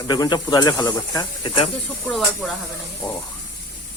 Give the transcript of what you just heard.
বেগুনটা পুরালে ভালো করতে এটা। শুক্রবার পোড়া হবে না। ও।